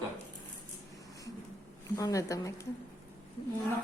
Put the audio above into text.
O ne demek ya?